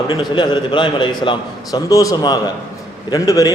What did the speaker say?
அப்படின்னு சொல்லி ஹஸரத் இப்ராஹிம் அலைஹிஸ்ஸலாம் சந்தோஷமாக ரெண்டு பேரையும்.